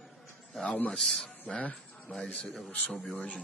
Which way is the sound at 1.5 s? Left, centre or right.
Left.